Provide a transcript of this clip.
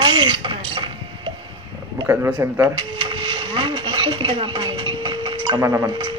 Buka dulu sebentar. Nah, lepas itu kita ngapain? Aman, aman.